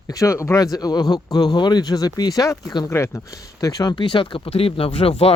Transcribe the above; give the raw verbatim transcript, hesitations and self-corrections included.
Якщо брати, говорити вже за п'ятдесят конкретно, то якщо вам п'ятдесят потрібна вже.